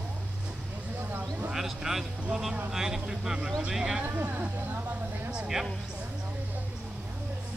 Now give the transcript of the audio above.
Ja, dus kruis ik gewoon om, eigenlijk terug naar mijn collega. Ja.